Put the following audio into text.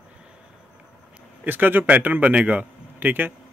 इसका जो पैटर्न बनेगा, ठीक है।